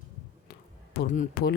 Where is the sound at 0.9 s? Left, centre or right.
Left.